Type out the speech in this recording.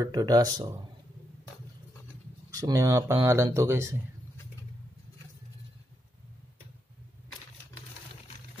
Todaso. So may mga pangalan to guys eh.